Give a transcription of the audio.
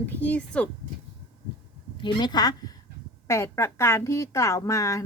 ที่สุด เห็นไหมคะ 8 ประการที่กล่าวมา